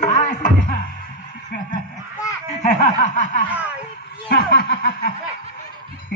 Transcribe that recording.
Ah, siap.